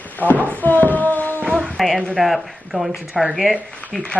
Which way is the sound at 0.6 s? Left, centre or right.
Left.